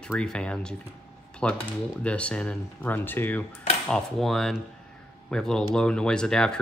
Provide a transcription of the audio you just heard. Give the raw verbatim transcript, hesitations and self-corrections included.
Three fans. You can plug this in and run two off one. We have a little low noise adapter.